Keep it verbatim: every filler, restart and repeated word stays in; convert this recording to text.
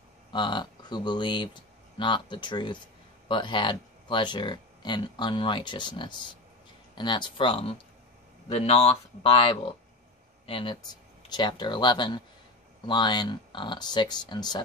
Uh, who believed not the truth, but had pleasure in unrighteousness. And that's from the Noth Bible, and it's chapter eleven, line uh, six and seven.